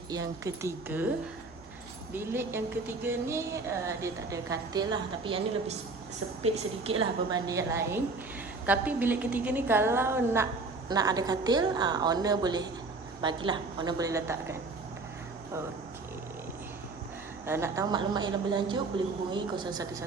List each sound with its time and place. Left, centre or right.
0.1 s a woman's voice: centre
2.1 s a woman's voice: centre
6.9 s a woman's voice: right
17.4 s a woman's voice: centre